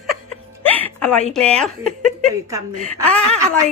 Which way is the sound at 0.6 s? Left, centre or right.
Centre.